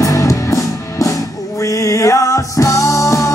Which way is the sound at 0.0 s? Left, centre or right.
Left.